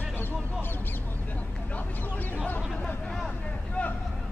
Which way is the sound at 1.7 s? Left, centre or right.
Left.